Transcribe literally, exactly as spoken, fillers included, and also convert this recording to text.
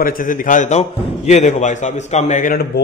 अच्छे से दिखा देता हूँ। ये देखो भाई साहब, इसका मैग्नेट।